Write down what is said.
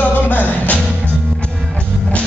Love of mine.